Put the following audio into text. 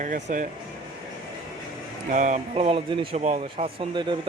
গেছে ভালো ভালো জিনিসও পাওয়া যায়, স্বাচ্ছন্দ্য এটার ভিতরে।